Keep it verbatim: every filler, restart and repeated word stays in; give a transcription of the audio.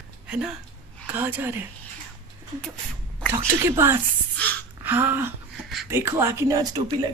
है ना? कहाँ जा रहे हैं? डॉक्टर के पास। हाँ देखो आकी ने आज टोपी लगा।